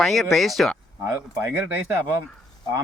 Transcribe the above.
ഭയങ്കര ടേസ്റ്റുമാണ്. അത് ഭയങ്കര ടേസ്റ്റാ. അപ്പം.